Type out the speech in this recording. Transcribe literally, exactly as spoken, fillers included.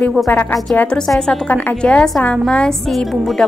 ribu perak aja. Terus saya satukan aja sama si bumbu dapur.